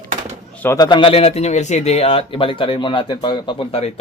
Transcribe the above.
So tatanggalin natin yung LCD at ibalik rin muna natin papunta rito.